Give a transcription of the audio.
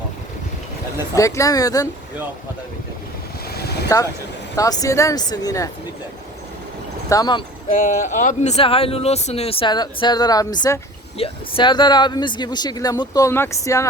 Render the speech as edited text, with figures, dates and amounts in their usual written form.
Eline sağlık. Beklemiyordun. Yok, bu kadar beklemiyorum. Tavsiye eder misin yine? Kesinlikle. Tamam. Abimize hayırlı olsun diyor Serdar abimize. Serdar abimiz gibi bu şekilde mutlu olmak isteyen.